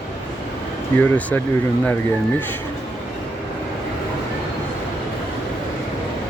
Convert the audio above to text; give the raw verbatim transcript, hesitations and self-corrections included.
Yöresel ürünler gelmiş.